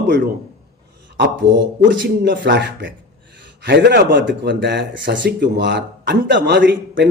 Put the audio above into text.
போயிடுவோம். அப்போது ஒரு சின்ன ஃப்ளாஷ்பேக். ஹைதராபாத்துக்கு வந்த சசிகுமார் அந்த மாதிரி பெண்.